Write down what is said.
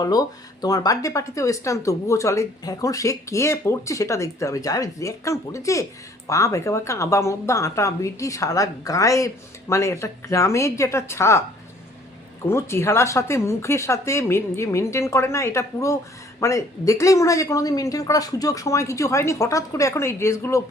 বলো, তোমার বার্থডে পার্টিতে ওয়েস্টার্ন তবুও চলে। এখন সে কে পড়ছে সেটা দেখতে হবে। যা যে একখান পড়েছে, পা বেঁকা বেঁকা, আদা মদ্দা আটা বেটি, সারা গায়ে মানে একটা গ্রামের যে একটা ছাপ, কোনো চেহারার সাথে মুখের সাথে যে মেনটেন করে না, এটা পুরো মানে দেখলেই মনে হয় যে কোনোদিন মেনটেন করার সুযোগ সময় কিছু হয়নি, হঠাৎ করে এখন এই ড্রেসগুলো।